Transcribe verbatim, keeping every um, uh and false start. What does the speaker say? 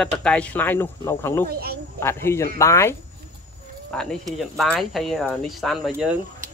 តកែច្នៃនោះនៅខាងនោះបាទហ៊ីយន្តដាយបាទនេះហ៊ីយន្តដាយហើយ Nissan របស់យើង។